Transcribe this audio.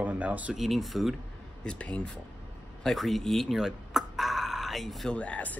My mouth, so eating food is painful. Like where you eat and you're like, ah, you feel the acid.